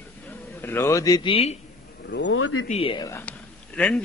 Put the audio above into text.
ரோதிதி ரோதிதி ஏவ. ரெண்டு.